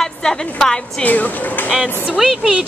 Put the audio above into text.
5752 and Sweet Pea.